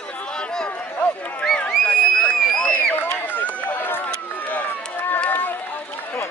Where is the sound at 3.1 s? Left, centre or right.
Left.